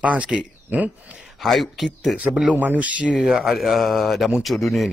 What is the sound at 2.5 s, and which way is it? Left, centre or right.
Speech, right.